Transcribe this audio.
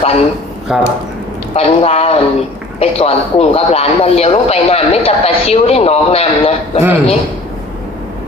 ฝัน ครับ ฝันว่าไปสอนกุ้งกับหลาน มันเหลียวลงไปน้ำมีแต่ปลาซิวได้หนองน้ำนะ มันอย่างนี้